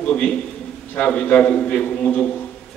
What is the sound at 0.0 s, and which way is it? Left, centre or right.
A man's voice, left.